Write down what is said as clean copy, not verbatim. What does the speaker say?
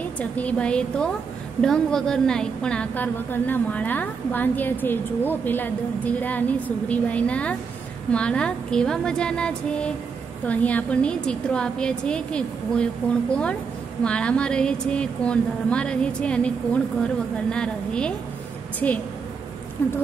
ચકલીબાઈએ તો ડંગ વગરના, એક પણ આકાર વગરના માળા બાંધ્યા છે. જુઓ, પેલા દરજીડા અને સુગરીબાઈના માળા કેવા મજાના છે. તો અહીં આપણને ચિત્રો આપ્યા છે કે કોણ કોણ માળામાં રહે છે, કોણ દળમાં રહે છે અને કોણ ઘર વગરના રહે છે. તો